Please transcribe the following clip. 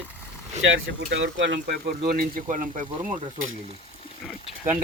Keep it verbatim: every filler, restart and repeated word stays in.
चारशे फुटावर कॉलम पाईपवर, दोन इंची कॉलम पाईपवर मोटर सोडलेली.